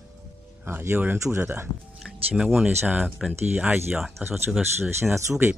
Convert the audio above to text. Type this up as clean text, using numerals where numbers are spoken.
啊，也有人住着的。前面问了一下本地阿姨啊，她说这个是现在租给。